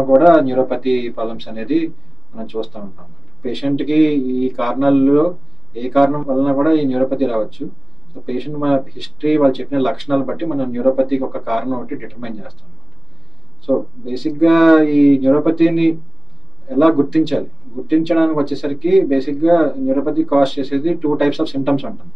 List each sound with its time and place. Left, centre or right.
0.0 s speech: centre
0.3 s speech: centre
6.0 s speech: centre
6.3 s speech: centre
13.7 s speech: centre
20.9 s speech: centre